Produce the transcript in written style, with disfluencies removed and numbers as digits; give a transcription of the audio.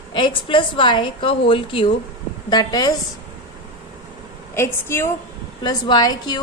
X plus y का whole cube, that is x cube plus y cube.